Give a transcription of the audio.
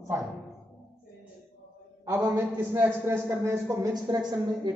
5। अब हमें किसमें एक्सप्रेस करना है इसको, मिक्स फ्रैक्शन में।